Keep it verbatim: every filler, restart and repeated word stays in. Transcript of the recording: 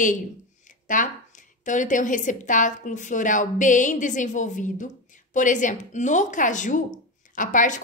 Tá? Então, ele tem um receptáculo floral bem desenvolvido. Por exemplo, no caju, a parte